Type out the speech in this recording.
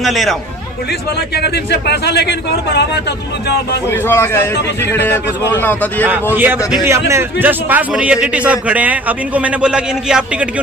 ले रहा हूँ। पुलिस वाला क्या करते, इनसे पैसा लेके इनको और बढ़ावा था, तुम लोग जाओ। पुलिस वाला क्या है, टीटी खड़े हैं, कुछ बोलना होता तो ये भी बोल सकते थे। ये अब टीटी अपने जस्ट पास में ये टीटी साहब खड़े हैं। अब इनको मैंने बोला कि इनकी आप टिकट क्यों